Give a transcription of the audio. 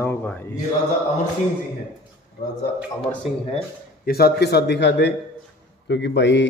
ये राजा अमर सिंह जी हैं, राजा अमर सिंह है। ये साथ के साथ दिखा दे क्योंकि भाई।